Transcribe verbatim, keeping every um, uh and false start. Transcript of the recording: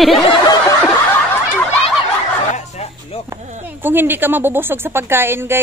Kung hindi ka mabubusog sa pagkain, guys.